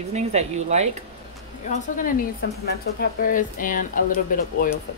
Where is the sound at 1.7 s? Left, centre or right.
Left.